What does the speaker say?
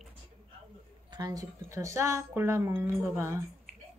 간식부터 싹 골라 먹는 거 봐.